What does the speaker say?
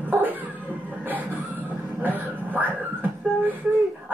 So sweet.